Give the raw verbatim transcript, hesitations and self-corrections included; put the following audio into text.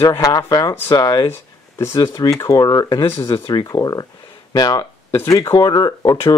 These are half ounce size. This is a three quarter, and this is a three quarter. Now, the three quarter or to